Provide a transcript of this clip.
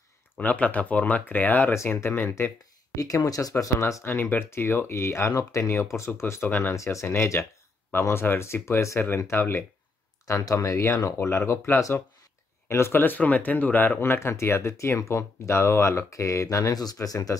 Una plataforma creada recientemente y que muchas personas han invertido y han obtenido por supuesto ganancias en ella. Vamos a ver si puede ser rentable tanto a mediano o largo plazo, en los cuales prometen durar una cantidad de tiempo dado a lo que dan en sus presentaciones.